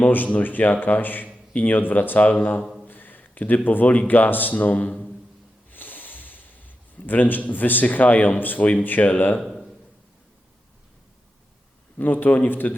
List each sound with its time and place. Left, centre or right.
0.0 s a sound: left
0.3 s speech: left
5.7 s music: left
7.1 s speech: left
9.4 s a sound: centre
11.9 s speech: left